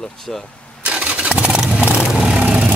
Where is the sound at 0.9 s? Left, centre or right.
Centre.